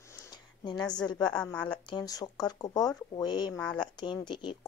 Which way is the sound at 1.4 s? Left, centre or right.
Centre.